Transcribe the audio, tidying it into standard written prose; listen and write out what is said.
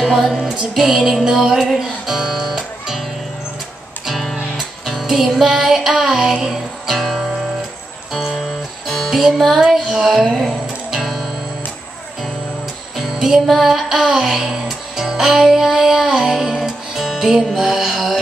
One to being ignored. Be my eye, be my heart, be my eye, I, be my heart.